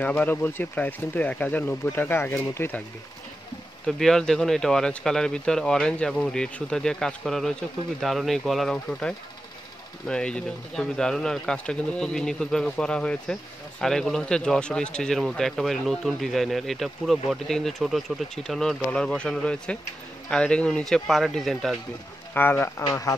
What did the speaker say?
আবারও বলছি, প্রাইস কিন্তু 1090 টাকা, আগের মতোই থাকবে। তো ভিউয়ার্স দেখুন, এটা অরেঞ্জ কালারের ভিতর অরেঞ্জ এবং রেড সুতা দিয়ে কাজ করা রয়েছে। খুবই দারুণ এই গলার অংশটায়, এই যে দেখুন খুবই দারুণ। আর কাজটা কিন্তু খুবই নিখুঁতভাবে করা হয়েছে। আর এগুলো হচ্ছে যশোর স্টিচের মধ্যে একেবারে নতুন ডিজাইনের। এটা পুরো বডিতে কিন্তু ছোট ছোট ছিটানো ডলার বসানো রয়েছে। আর এটা কিন্তু নিচে পাড়ের ডিজাইনটা আসবে। আর হাত।